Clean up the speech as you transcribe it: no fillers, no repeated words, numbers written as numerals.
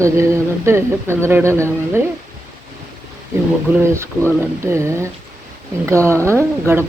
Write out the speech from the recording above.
చేయాలంటే పెందరాడే లేవాలి. ఈ ముగ్గులు వేసుకోవాలంటే ఇంకా గడప.